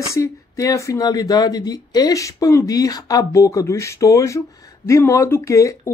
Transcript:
Esse tem a finalidade de expandir a boca do estojo, de modo que o